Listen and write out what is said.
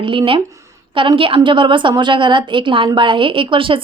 काढली नाही, कारण की आमच्याबरोबर समोरच्या घरात एक लहान बाळ आहे, 1 वर्षाचं.